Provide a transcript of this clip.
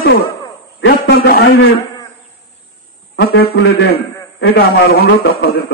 গ্রেপ্তার আইনের হাতে তুলে দেন। এটা আমার অনুরোধ আপনাদের।